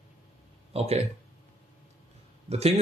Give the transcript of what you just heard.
Okay. The thing